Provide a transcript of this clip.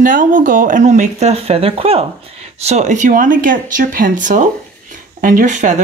Now we'll go and we'll make the feather quill. So if you want to get your pencil and your feather,